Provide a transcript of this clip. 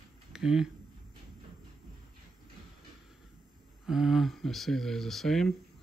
Okay. You see, they're the same.